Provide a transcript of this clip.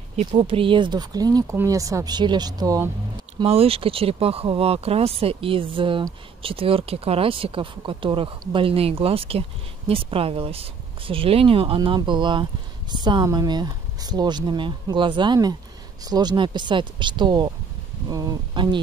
И по приезду в клинику мне сообщили, что малышка черепахового окраса из четверки карасиков, у которых больные глазки, не справилась. К сожалению, она была самыми сложными глазами. Сложно описать, что они.